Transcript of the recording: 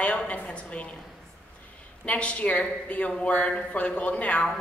And Pennsylvania. Next year, the award for the Golden Owl